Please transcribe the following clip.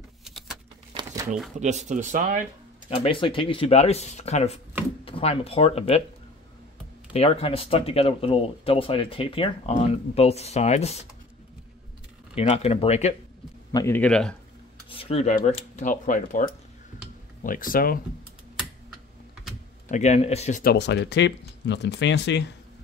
So I'm going to put this to the side. Now basically take these two batteries, just kind of pry them apart a bit. They are kind of stuck together with little double-sided tape here on both sides. You're not going to break it. Might need to get a screwdriver to help pry it apart, like so. Again, it's just double-sided tape, nothing fancy.